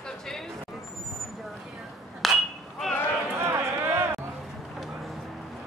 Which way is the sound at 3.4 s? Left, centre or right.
Right.